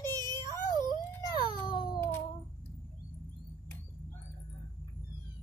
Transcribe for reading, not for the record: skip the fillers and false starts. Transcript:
Oh no!